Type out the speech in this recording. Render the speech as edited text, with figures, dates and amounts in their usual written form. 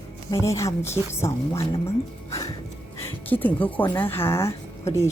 ไม่ได้ทำคลิป2 วันแล้วมั้ง คิดถึงทุกคนนะคะ พอดี